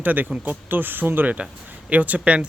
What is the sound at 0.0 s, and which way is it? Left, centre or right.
Speech, right.